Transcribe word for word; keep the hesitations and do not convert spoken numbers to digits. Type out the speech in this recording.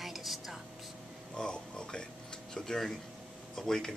Night it stops. Oh, okay. So during awakening.